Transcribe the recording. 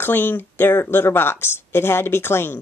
clean their litter box. It had to be cleaned.